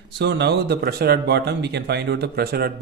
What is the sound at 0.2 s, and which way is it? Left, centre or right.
Speech, right.